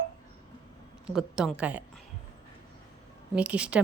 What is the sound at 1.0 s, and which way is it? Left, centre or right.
Speech, centre.